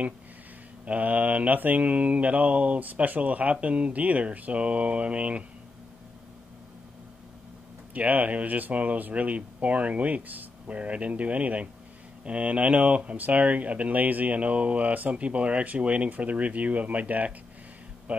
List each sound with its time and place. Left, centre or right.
0.8 s speech: right
7.9 s speech: right